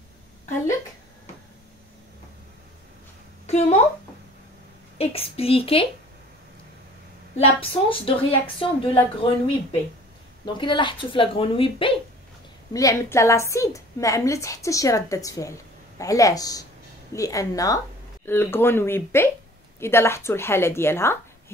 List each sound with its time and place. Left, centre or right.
3.4 s a child's voice: left
4.9 s speech: left
7.9 s a woman's voice: left